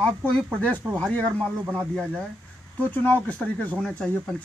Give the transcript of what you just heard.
आपको ही प्रदेश प्रभारी अगर मान लो बना दिया जाए तो चुनाव किस तरीके से होने चाहिए?